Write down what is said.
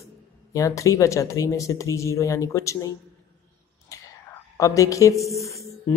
यहाँ 3 बचा, 3 में से 3 0 यानी कुछ नहीं। अब देखिए।